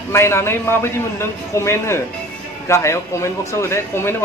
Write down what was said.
नायनानै माबायदि मोनदों कमेन्ट हो, गाहायाव कमेन्ट बक्सआव होदे कमेन्ट।